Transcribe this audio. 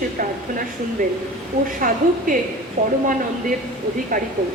প্রার্থনা শুনবেন ও সাধককে পরমানন্দের অধিকারী করবেন।